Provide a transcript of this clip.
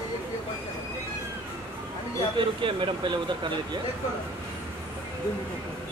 रुकिए रुकिए मैडम, पहले उधर कर लीजिए।